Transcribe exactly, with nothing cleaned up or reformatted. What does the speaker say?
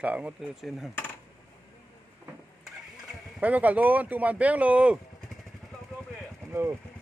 Thla ngawt chu chin. Phải mà kal don tu man beng lo. Lo.